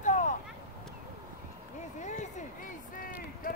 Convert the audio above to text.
Easy, easy! Easy!